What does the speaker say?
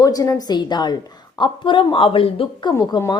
போஜனம் செய்தாள். அப்புறம் அவள் துக்க முகமாய்.